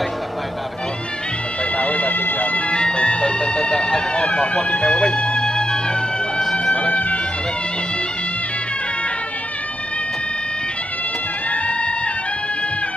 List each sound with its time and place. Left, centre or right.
1.6 s music: left
2.1 s music: left
2.7 s music: left
3.3 s vehicle: left
3.7 s a sound: centre
4.1 s run: left
4.6 s speech: centre
4.8 s music: centre
6.4 s a sound: centre
11.5 s music: left